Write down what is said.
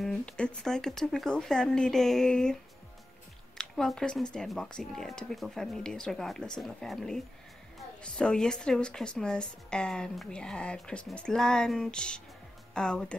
It's like a typical family day. Well, Christmas Day and Boxing Day are typical family days regardless in the family. So yesterday was Christmas and we had Christmas lunch with the